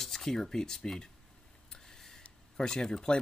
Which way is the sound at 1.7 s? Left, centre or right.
Centre.